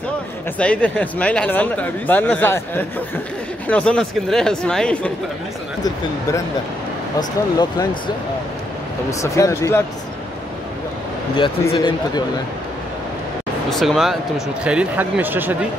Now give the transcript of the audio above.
يا سعيد يا إسماعيل، إحنا بقالنا ساعة، إحنا وصلنا اسكندرية يا إسماعيل. انزل في البرندة. أصلا اللي هو كلانكس ده. طب والسفينة لا مش دي كلاركس. دي هتنزل إمتى دي ولا إيه؟ بصوا يا جماعة، انتوا مش متخيلين حجم الشاشة دي.